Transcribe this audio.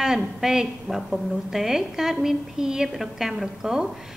នពេក បើពុំនោះទេកើតមានភាពរកាំរកូស។